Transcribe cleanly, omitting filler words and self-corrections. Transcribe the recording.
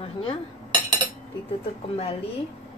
Ditutup kembali.